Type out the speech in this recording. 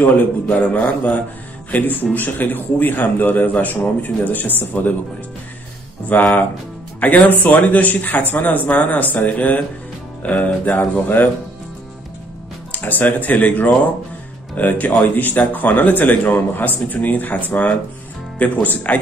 جالب بود برای من و خیلی فروش خیلی خوبی هم داره و شما می‌تونید ازش استفاده بکنید. و اگر هم سوالی داشتید حتما از من از طریق در واقع از طریق تلگرام که آیدیش در کانال تلگرام ما هست می‌تونید حتما بپرسید.